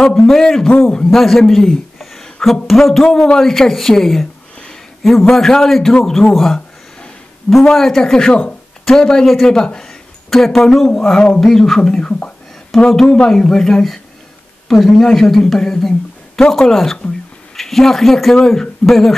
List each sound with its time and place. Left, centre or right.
0.3 s a man's voice: centre
5.3 s a man's voice: centre
9.2 s a man's voice: centre
9.5 s a man's voice: centre
11.0 s a sound: centre
11.4 s speech: centre
12.7 s a man's voice: centre